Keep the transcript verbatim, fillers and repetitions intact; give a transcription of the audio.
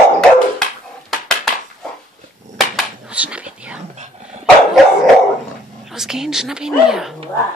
Los, schnapp ihn dir. Los, los gehen, schnapp ihn dir.